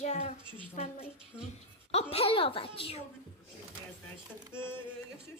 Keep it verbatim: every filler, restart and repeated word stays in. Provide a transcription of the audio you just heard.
Siedzi tam. Operować. Jesteś. E, Ja chciałem.